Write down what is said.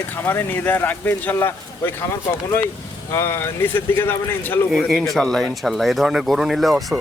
খামারে নিয়ে যায় রাখবে ইনশাল্লাহ, ওই খামার কখনোই নিচের দিকে যাবে না ইনশাল্লাহ, উপরের দিকে যাবে। ইনশাল্লাহ ইনশাল্লাহ। এই ধরনের গরু নিলে।